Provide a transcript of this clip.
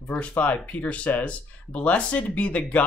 Verse 5, Peter says, "Blessed be the